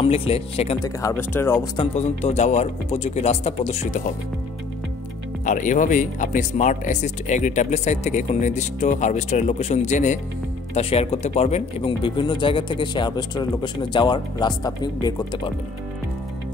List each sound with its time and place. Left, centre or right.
0.0 s speech: centre
5.4 s speech: centre